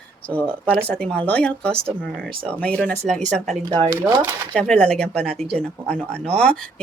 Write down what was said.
So, para sa ating mga loyal customers. So, mayroon na silang isang kalendaryo. Siyempre, lalagyan pa natin dyan ng kung ano-ano.